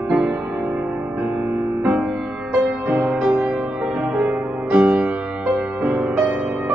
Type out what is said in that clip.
(no speech)